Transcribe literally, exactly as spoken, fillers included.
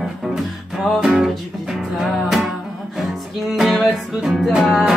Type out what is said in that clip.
Pode gritar, se ninguém vai escutar.